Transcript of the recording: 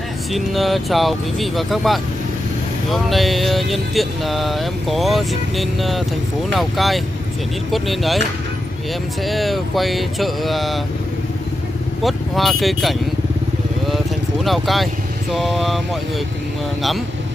Xin chào quý vị và các bạn. Thì hôm nay nhân tiện là em có dịp lên thành phố Lào Cai chuyển ít quất lên đấy, thì em sẽ quay chợ quất hoa cây cảnh ở thành phố Lào Cai cho mọi người cùng ngắm.